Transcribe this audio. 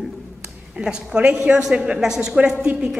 Los colegios, las escuelas típicas.